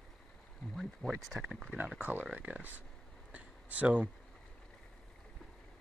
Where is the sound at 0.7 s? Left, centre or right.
Centre.